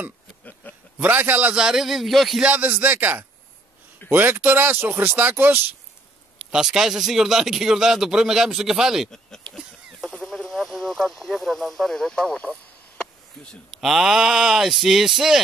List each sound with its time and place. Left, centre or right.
0.9 s speech: right
1.5 s speech: centre
2.4 s speech: right
6.5 s speech: centre
9.1 s a sound: centre
13.7 s speech: centre